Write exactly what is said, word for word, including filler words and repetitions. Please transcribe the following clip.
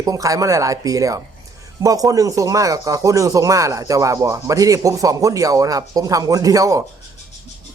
ผมขายมาหลายๆปีแล้ว บอกคนหนึ่งส่งมากับคนหนึ่งส่งมาล่ะจะว่าบ่มาที่นี่ผมสอมคนเดียวนะครับ ผมทำคนเดียว